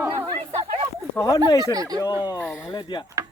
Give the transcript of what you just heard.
চহৰত মাৰিছে নেকি? অঁ, ভালে দিয়া।